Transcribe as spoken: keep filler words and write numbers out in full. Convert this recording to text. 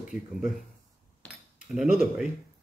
Cucumber. And another way.